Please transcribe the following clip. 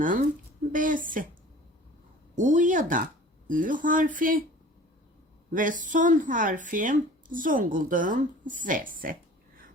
B'si. U ya da Ü harfi ve son harfi Zonguldak'ın Z'si.